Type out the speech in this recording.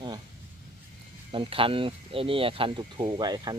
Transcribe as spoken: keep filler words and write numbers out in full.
มันคันไอ้นี่คันถูกๆอะไอ้คัน